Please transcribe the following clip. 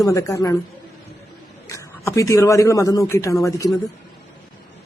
മതക്കാരനാണ്? അപ്പൊ ഈ തീവ്രവാദികൾ മതം നോക്കിയിട്ടാണോ വധിക്കുന്നത്?